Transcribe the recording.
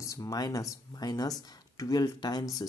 Minus 12 times.